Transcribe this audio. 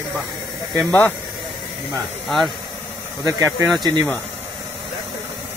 পেম্বা, আর ওদের ক্যাপ্টেন হচ্ছে নিমা।